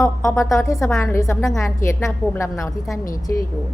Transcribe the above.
อบตเทศบาลหรือสำนักงานเขตหน้าภูมิลำเนาที่ท่านมีชื่ออยู่